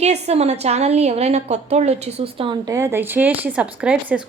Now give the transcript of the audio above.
Case మన ఛానల్ని ఎవరైనా కొత్త వాళ్ళు వచ్చి చూస్తూ ఉంటే దయచేసి సబ్స్క్రైబ్ చేసుకో.